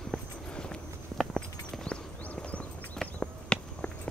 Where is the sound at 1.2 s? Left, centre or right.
Centre.